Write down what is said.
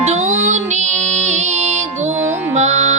Duni guma.